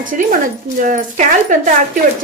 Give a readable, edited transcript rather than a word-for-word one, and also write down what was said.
మంచిది. మన స్కాల్ప్ ఎంత యాక్టివేట్.